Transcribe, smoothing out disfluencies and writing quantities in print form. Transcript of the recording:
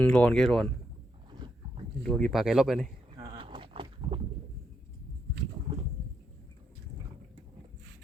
Ron ke ron. Dua gi pakai lop ini.